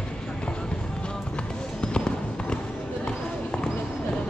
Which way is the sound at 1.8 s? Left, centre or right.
Centre.